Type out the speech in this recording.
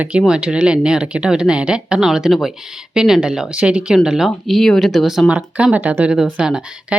മൂവാറ്റുപുഴയിൽ എന്നെ ഇറക്കിയിട്ട് അവർ നേരെ എറണാകുളത്തിന് പോയി. പിന്നെ ഉണ്ടല്ലോ, ശരിക്കും ഉണ്ടല്ലോ, ഈ ഒരു ദിവസം മറക്കാൻ പറ്റാത്തൊരു ദിവസമാണ്.